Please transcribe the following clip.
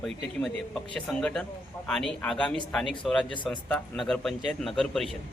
बैठकीमध्ये पक्ष संघटन आणि आगामी स्थानिक स्वराज्य संस्था, नगरपंचायत, नगर परिषद.